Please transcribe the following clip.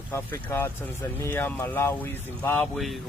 Africa, Tanzania, Malawi, Zimbabwe.